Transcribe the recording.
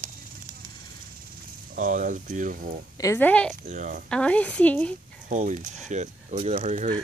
Oh, that's beautiful. Is it? Yeah. I want to see. Holy shit. Look at that. Hurry, hurry.